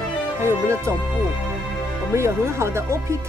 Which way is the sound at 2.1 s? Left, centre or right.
Right.